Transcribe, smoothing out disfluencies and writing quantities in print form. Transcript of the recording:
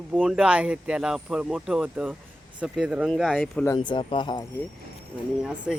बोंड आहेत त्याला, फळ मोठं होतं, सफेद रंग आहे फुलांचा पहा हे. आणि असं.